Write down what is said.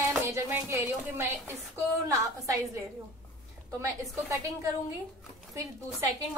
मैं मेजरमेंट ले रही हूँ कि मैं इसको साइज ले रही हूँ, तो मैं इसको कटिंग करूंगी, फिर सेकंड।